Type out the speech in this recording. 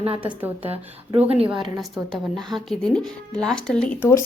ಸ್ತೋತ್ರ, ರೋಗ ನಿವಾರಣಾ ಸ್ತೋತ್ರವನ್ನು ಹಾಕಿದ್ದೀನಿ. ಲಾಸ್ಟಲ್ಲಿ ತೋರಿಸಿ.